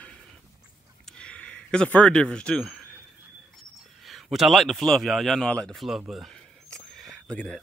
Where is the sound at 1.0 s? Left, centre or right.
Centre.